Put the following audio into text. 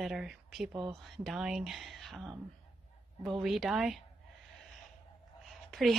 That are people dying? Will we die? Pretty.